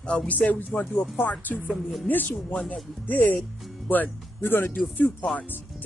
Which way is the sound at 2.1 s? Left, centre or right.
Left.